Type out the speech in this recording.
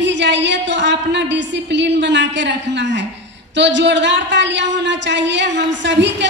भी जाइए तो अपना डिसिप्लिन बना के रखना है। तो जोरदार तालियां होना चाहिए हम सभी के।